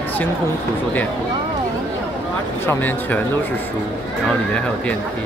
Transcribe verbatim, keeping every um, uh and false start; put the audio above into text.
星空图书店，上面全都是书，然后里面还有电梯。